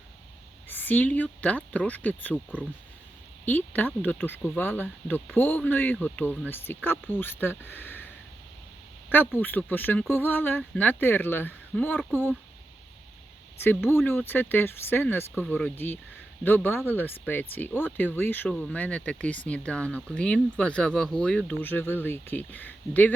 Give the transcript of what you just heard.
Сіллю та трошки цукру. І так дотушкувала до повної готовності. Капуста. Капусту пошинкувала, натерла моркву, цибулю, це теж все на сковороді. Добавила спецій. От і вийшов у мене такий сніданок. Він за вагою дуже великий.